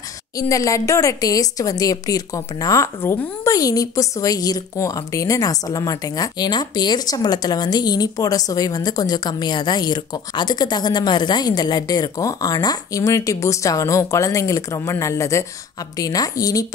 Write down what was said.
இந்த லட்டோட டேஸ்ட் வந்து எப்படி இருக்கும் அப்படின்னா ரொம்ப இனிப்பு சுவை இருக்கும் அப்படின்னு நான் சொல்ல மாட்டேங்க. ஏன்னா பேரிச்சம்பழத்தில் வந்து இனிப்போட சுவை வந்து கொஞ்சம் கம்மியாக தான் இருக்கும். அதுக்கு தகுந்த மாதிரி தான் இந்த லட்டு இருக்கும். ஆனால் இம்யூனிட்டி பூஸ்ட் ஆகணும், குழந்தைங்களுக்கு ரொம்ப நல்லது அப்படின்னா இனிப்பு.